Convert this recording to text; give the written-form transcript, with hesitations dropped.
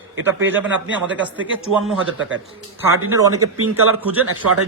এটা পেয়ে যাবেন আপনি আমাদের কাছ থেকে 54,000 টাকায়। 13-এর অনেকে পিঙ্ক কালার খুঁজেন, 128।